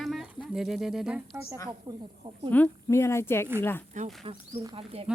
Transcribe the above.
เดี๋ยวเดี๋ยวเดี๋ยวเดี๋ยว เขาจะขอบคุณขอบคุณ หึมีอะไรแจกอีกล่ะ เอาเอาลุงพันแจก